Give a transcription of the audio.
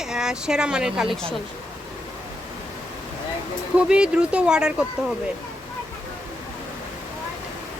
সেরা মানের কালেকশন। খুবই দ্রুত অর্ডার করতে হবে।